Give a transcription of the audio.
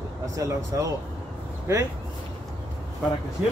Hacia el lanzador. ¿Ok? Para que siempre